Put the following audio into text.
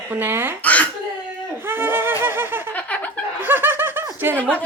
예쁘네. 쟤는 뭐.